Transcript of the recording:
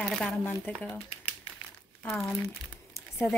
About a month ago. So